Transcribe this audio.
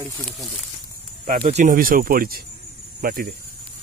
ଦେଖନ୍ତୁ, ପାଦ ଚିହ୍ନ ବି ସବୁ ପଡ଼ିଛି ମାଟିରେ।